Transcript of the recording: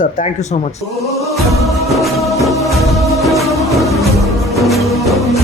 Sir, thank you so much.